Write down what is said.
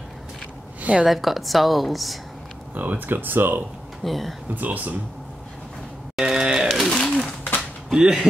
Yeah, well, they've got souls. Oh, it's got soul. Yeah. That's awesome. Yeah. Yeah.